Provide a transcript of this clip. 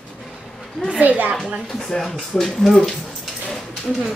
Say that one. Sound asleep. Move.